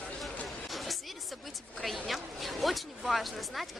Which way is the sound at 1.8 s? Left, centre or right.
Centre.